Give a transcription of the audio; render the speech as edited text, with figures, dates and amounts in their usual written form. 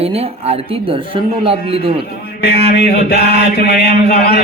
આરતી દર્શનનો લાભ લીધો હતો.